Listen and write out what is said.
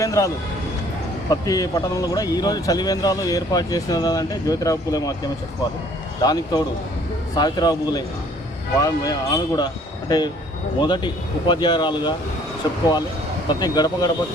కేంద్రాలు ప్రతి పట్టణంలో కూడా ఈరోజు చలివేంద్రాలు ఏర్పాటు చేసినదంటే జ్యోతిరావు పూలే మాత్రమే చెప్పుకోవాలి. దానికి తోడు సావిత్రిరావు పూలే ఆమె కూడా అంటే మొదటి ఉపాధ్యాయురాలుగా చెప్పుకోవాలి. ప్రతి గడప గడప.